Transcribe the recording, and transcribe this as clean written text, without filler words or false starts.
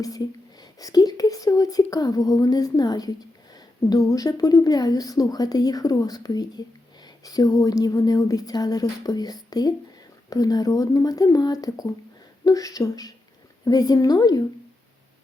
Скільки всього цікавого вони знають. Дуже полюбляю слухати їх розповіді. Сьогодні вони обіцяли розповісти про народну математику. Ну що ж, ви зі мною?